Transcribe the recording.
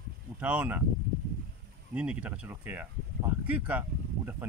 Utaona nini kitakachotokea. Kwa hakika utafanikiwa.